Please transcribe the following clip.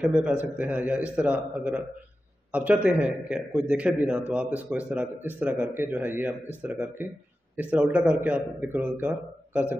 में पहन सकते हैं, या इस तरह अगर आप चाहते हैं कि कोई देखे भी ना तो आप इसको इस तरह करके जो है ये आप इस तरह करके इस तरह उल्टा करके आप बिक्रो का कर सकते।